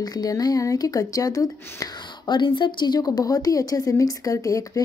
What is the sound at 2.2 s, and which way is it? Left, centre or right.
A woman's voice, left.